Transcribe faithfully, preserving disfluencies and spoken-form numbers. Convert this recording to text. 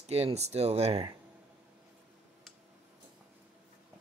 Skin's still there.